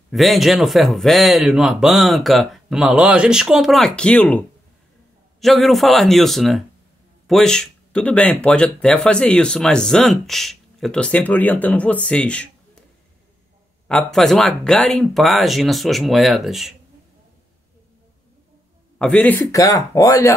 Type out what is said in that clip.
Vende aí no ferro velho, numa banca, numa loja, eles compram aquilo. Já ouviram falar nisso, né? Pois, tudo bem, pode até fazer isso, mas antes, eu estou sempre orientando vocês a fazer uma garimpagem nas suas moedas, a verificar, olha